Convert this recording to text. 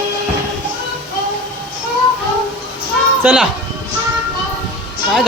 चला. काय?